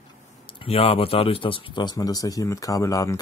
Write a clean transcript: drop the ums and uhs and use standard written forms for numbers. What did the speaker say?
Ja, aber dadurch, dass man das ja hier mit Kabel laden